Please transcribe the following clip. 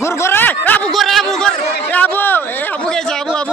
ଗୋର, ଗୋର, ଏ ଆବୁ, ଗୋର, ଏ ଆବୁ, ଗୋର, ଏ ଆବୁ, ଏ ଆବୁ ଗେଛେ, ଆବୁ, ଆବୁ।